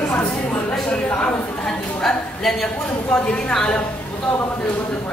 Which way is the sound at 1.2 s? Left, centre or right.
Left.